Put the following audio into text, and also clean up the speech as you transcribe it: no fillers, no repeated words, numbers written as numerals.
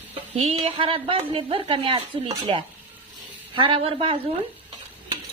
ही हारात भाजलेत बरं का मी आज चुलीतल्या हारावर भाजून.